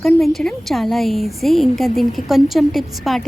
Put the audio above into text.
మొక్కను పెంచడం చాలా ఈజీ. ఇంకా దీనికి కొంచెం టిప్స్.